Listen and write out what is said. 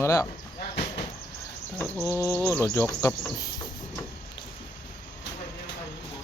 มาแล้ว โอ้ รถยกครับ